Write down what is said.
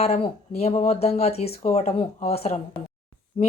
ఆహారము నియమబద్ధంగా తీసుకోవటము అవసరము.